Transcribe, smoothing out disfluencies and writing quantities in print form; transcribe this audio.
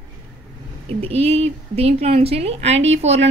ఈ దీంట్లో నుంచి అండ్ ఈ 4లో.